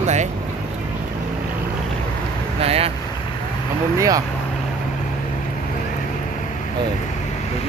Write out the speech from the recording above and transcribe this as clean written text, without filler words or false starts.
ไหน ไหนอะ เอามุมนี้เหรอ เออ